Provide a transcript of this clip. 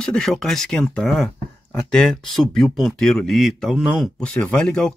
Você deixar o carro esquentar até subir o ponteiro ali e tal, não. Você vai ligar o